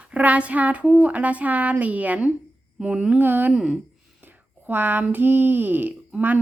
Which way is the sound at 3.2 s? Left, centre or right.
Right.